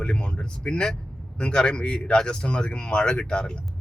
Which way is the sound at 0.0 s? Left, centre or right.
Centre.